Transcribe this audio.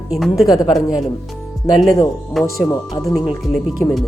എന്ത് കഥ പറഞ്ഞാലും നല്ലതോ മോശമോ അത് നിങ്ങൾക്ക് ലഭിക്കുമെന്ന്.